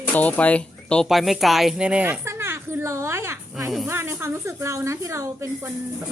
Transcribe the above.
โตไป โตไปไม่ไกลแน่ ลักษณะคือร้อยอ่ะหมายถึงว่าในความรู้สึกเรานะที่เราเป็นคน